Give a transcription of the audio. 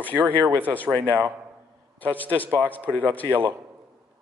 If you're here with us right now, touch this box, put it up to yellow.